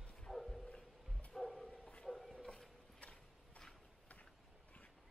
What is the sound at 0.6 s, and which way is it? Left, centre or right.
Music, left.